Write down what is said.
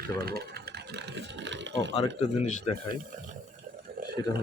পারবো। ও, আরেকটা জিনিস দেখাই, সেটা।